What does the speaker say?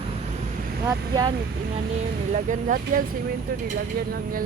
Lahat yan, inano yun, nilagyan. Lahat yan, simento, nilagyan lang nila.